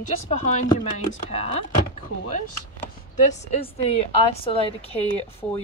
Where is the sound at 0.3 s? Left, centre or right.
Left.